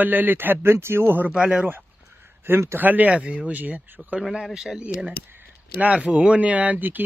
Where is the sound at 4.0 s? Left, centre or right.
Centre.